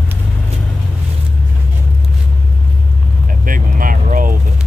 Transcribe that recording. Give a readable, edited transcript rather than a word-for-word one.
That big one might roll, but